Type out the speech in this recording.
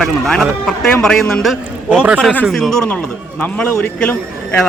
അതിനകത്ത് പ്രത്യേകം പറയുന്നുണ്ട് ഓപ്പറേഷൻ സിന്ദൂർ എന്നുള്ളത്. നമ്മൾ ഒരിക്കലും.